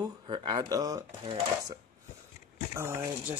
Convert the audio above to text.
Her adult, her just.